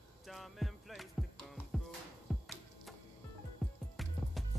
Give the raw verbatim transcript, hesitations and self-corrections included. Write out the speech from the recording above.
Time and place to come through.